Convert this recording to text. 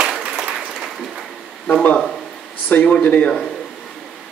ನಮ್ಮ ಸಂಯೋಜನೆಯ.